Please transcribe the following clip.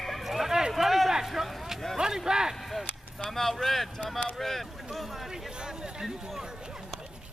Hey, running back. Running back. Time out red. Time out red.